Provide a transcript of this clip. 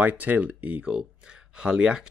White-tailed eagle, Haliactos.